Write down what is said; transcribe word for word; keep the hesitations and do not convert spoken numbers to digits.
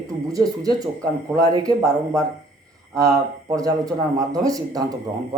একটু বুঝে সুঝে চোখ কান খোলা রেখে বারংবার পর্যালোচনার মাধ্যমে সিদ্ধান্ত গ্রহণ করা।